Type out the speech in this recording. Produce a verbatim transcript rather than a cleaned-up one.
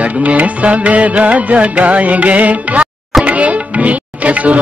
जग में सवेरा जगाएंगे, मीठे सुरों।